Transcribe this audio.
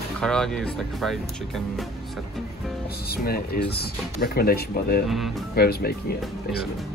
Karaage is like fried chicken set. Osusume is recommendation by the whoever's making it, basically.